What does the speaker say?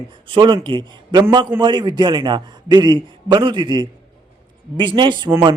સોલંકી, બ્રહ્માકુમારી વિદ્યાલયના દીદી બનુ દીદી, business woman.